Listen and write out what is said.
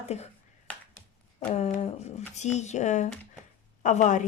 В цій аварії.